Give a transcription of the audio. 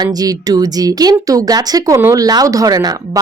1G 2G, কিন্তু গাছে কোনো লাউ ধরে না।